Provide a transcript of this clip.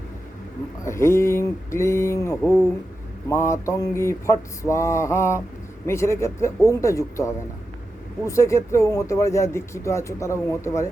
হিং ক্লিং হুং মাতঙ্গী ফট স্বাহা। মেয়ে ছেলের ক্ষেত্রে ওংটা যুক্ত হবে না, পুরুষের ক্ষেত্রে ওং হতে পারে, যারা দীক্ষিত আছো তারা ওং হতে পারে।